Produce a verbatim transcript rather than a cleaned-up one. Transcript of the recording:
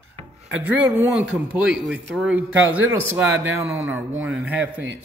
I drilled one completely through because it'll slide down on our one and a half inch.